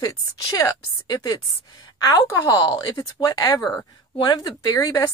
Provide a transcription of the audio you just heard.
If it's chips, if it's alcohol, if it's whatever, one of the very best